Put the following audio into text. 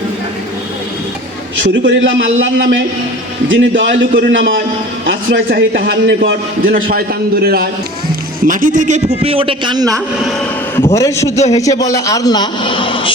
শুরু করিলাম আল্লাহর নামে, যিনি দয়ালু করুণাময়, আশ্রয় চাহি তাহার নিকট যেন শয়তান দূরে রায়। মাটি থেকে ফুঁপে ওঠে কান্না, ভোরের সূর্য হেসে বলে আর না।